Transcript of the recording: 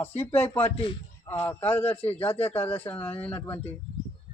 CPI party కార్యదర్శి, జాతీయ కార్యదర్శి అయినటువంటి.